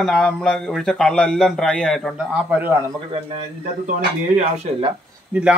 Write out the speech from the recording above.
നമ്മൾ ഒഴിച്ച കള്ളെല്ലാം ഡ്രൈ ആയിട്ടുണ്ട്. ആ പരുവാണ് നമുക്ക്. പിന്നെ ഇതിന്റെ അകത്ത് തോന്നി ഗ്രേവി ആവശ്യമില്ല. ഇനി.